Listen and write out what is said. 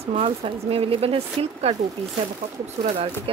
Small size में available है। Silk का 2 पीस है, बहुत खूबसूरत आर्टिकल।